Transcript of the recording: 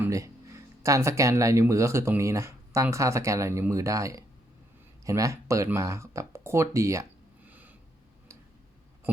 เลย การสแกนลายนิ้วมือก็คือตรงนี้นะ ตั้งค่าสแกนลายนิ้วมือได้ เห็นไหมเปิดมาแบบโคตรดีอะ่ะ